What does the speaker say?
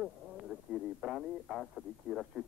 Зекири брани, а Садики расчисти.